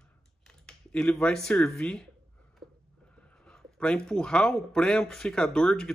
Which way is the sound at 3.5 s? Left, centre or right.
Centre.